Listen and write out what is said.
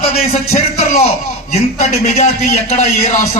భారతదేశ చరిత్రలో ఇంతటి మెజార్టీ ఎక్కడ ఏ రాష్ట్రం.